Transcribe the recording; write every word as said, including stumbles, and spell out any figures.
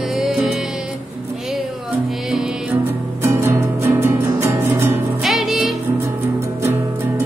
Ele morreu. Ele.